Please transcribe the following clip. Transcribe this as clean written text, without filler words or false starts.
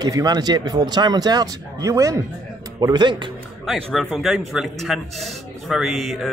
If you manage it before the time runs out, you win. What do we think? I think it's a really fun game. It's really tense. It's very